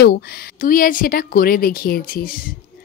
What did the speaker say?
তুই আজ সেটা করে দেখিয়েছিস।